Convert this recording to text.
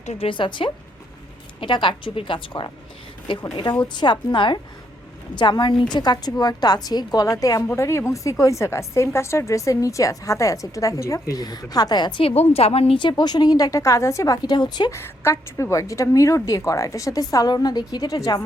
একটা ড্রেস আছে, এটা কারচুপির কাজ করা। দেখুন, এটা হচ্ছে আপনার জামার নিচে কারচুপি ওয়ার্ক তো আছে, গলাতে এমব্রয়ডারি এবং সিকোয়েন্সের কাজ। সেম কাজটা ড্রেসের নিচে আছে, হাতায় আছে, একটু দেখে। হাতায় আছে এবং জামার নিচের পোর্শনে কিন্তু একটা কাজ আছে, বাকিটা হচ্ছে কারচুপি ওয়ার্ক, যেটা মিরর দিয়ে করা। এটার সাথে সালোয়ার না দেখিয়ে এটা জামা।